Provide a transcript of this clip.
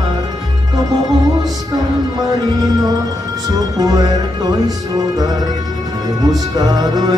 Como busca un marino su puerto y su hogar, he buscado.